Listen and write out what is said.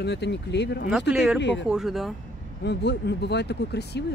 Но это не клевер. А На клевер похоже, да. Он бывает такой красивый.